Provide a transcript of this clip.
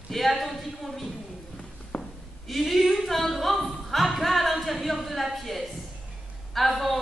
Et attendit qu'on lui ouvre. Il y eut un grand fracas à l'intérieur de la pièce, avant.